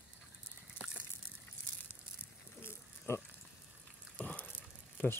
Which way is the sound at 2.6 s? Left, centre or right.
Left.